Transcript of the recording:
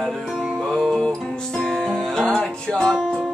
Most, and I caught the